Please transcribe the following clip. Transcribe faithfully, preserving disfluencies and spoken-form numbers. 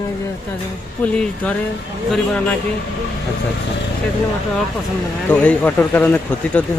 যে তাদের পুলিশ ধরে, জরিমানা লাগে। আচ্ছা আচ্ছা। সেজন্য অটো আমার পছন্দ না। তো এই অটোর কারণে ক্ষতি টতি?